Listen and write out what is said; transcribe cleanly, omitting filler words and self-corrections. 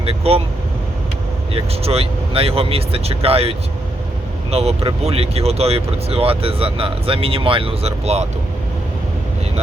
Керівником, якщо на його місце чекають новоприбулі, які готові працювати за мінімальну зарплату. І